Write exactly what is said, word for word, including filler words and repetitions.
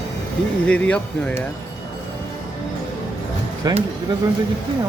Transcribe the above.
Bir ileri yapmıyor ya. Sen biraz önce gittin ya.